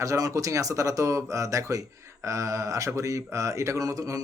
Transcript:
আর যারা আমার কোচিংয়ে আছে তারা তো দেখোই। আশা করি এটা কোনো নতুন।